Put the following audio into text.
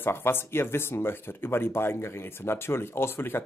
Was ihr wissen möchtet über die beiden Geräte, natürlich ausführlicher.